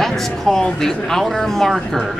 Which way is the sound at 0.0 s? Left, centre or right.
Centre.